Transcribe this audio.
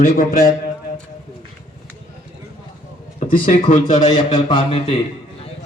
दोन्ही कोपऱ्यात अतिशय खोल चढाई आपल्याला पाहायला मिळते.